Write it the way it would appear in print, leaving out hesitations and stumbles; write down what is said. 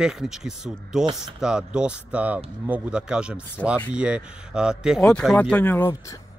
Tehnički su dosta, dosta, mogu da kažem, slabije. Od hvatanja lopte.